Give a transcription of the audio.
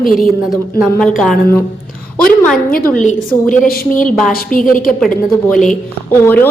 വിരിയുന്നതും നമ്മൾ കാണുന്നു. ഒരു മഞ്ഞുതുള്ളി സൂര്യരശ്മിയിൽ ബാഷ്പീകരിക്കപ്പെടുന്നത് പോലെ ഓരോ